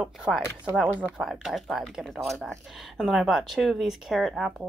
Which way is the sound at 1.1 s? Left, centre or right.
Centre.